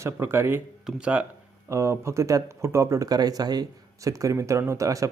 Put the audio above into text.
अशा प्रकारे तुमचा फक्त त्यात फोटो अपलोड करायचा आहे शेतकरी मित्रांनो. तर अशा.